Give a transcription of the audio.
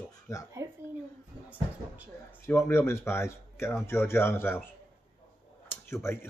Now, Hopefully no one from Asda's watching this. If you want real mince pies, get round Georgiana's house. She'll bake you.